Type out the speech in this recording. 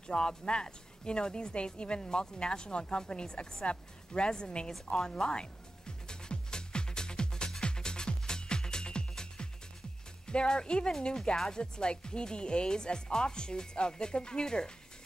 JobMatch. You know, these days, even multinational companies accept resumes online. There are even new gadgets like PDAs as offshoots of the computer.